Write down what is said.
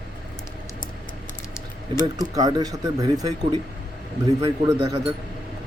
এবার একটু কার্ডের সাথে ভেরিফাই করি, ভেরিফাই করে দেখা যাক।